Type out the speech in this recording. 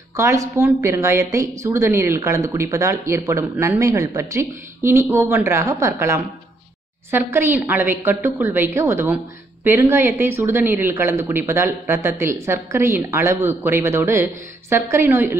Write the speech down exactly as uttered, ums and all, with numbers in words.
கால் spoon பெருங்காயத்தை சுடுதண்ணீரில் கலந்து குடிப்பதால் ஏற்படும் நன்மைகள் பற்றி இனி ஒவ்வொன்றாக பார்க்கலாம். சர்க்கரையின் அளவை கட்டுக்குள் வைக்க உதவும். பெருங்காயத்தை சுடுதண்ணீரில் கலந்து குடிப்பதால் இரத்தத்தில் சர்க்கரையின் அளவு குறைவதோடு சர்க்கரை நோய்.